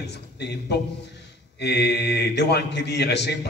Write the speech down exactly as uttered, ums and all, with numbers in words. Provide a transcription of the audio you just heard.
Nel frattempo. E devo anche dire sempre